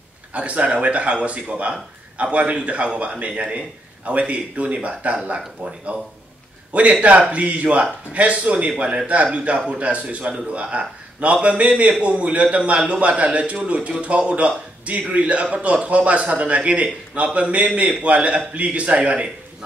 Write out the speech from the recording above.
အကစားရဝဲတဟာဝစီကောပါအပွားကလူတဟာဝပါအမေညာနေအဝဲတိဒိုနေပါတလာကပေါ်နေလောဝိနေတာပလီယွာဟက်ဆိုနေပွာလေတဘလူတာဖိုတာဆွေဆွာတို့အာနော်ပမေမေပုံမူလေတမလိုဘာတာလေချိုလိုချိုထောအိုတော့ဒီဂရီလေအပတော်ထောဘာသာဒနာကင်းနေနော်ပမေမေပွာလေအပလီကစားယွာနေ။